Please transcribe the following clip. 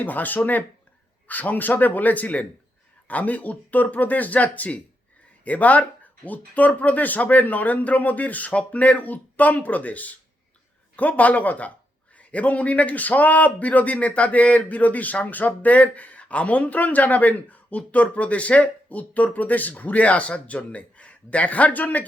ভাষণে সংসদে বলেছিলেন, আমি উত্তরপ্রদেশ যাচ্ছি, এবার উত্তরপ্রদেশ হবে নরেন্দ্র মোদীর স্বপ্নের উত্তম প্রদেশ। খুব ভালো কথা। এবং উনি নাকি সব বিরোধী নেতাদের, বিরোধী সাংসদদের আমন্ত্রণ জানাবেন উত্তরপ্রদেশে, উত্তরপ্রদেশ ঘুরে আসার জন্যে, দেখার জন্যে।